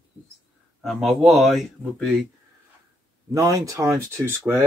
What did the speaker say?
And my y would be 9 times 2 squared.